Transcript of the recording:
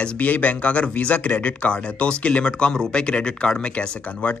SBI bank का अगर visa credit card है तो उसकी लिमिट को हम रुपए क्रेडिट कार्ड में कैसे कन्वर्ट।